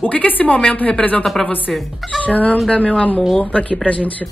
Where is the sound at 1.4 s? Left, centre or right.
Centre.